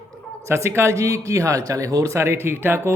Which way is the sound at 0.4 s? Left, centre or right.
Right.